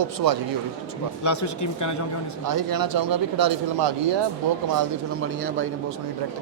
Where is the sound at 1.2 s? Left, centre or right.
Left.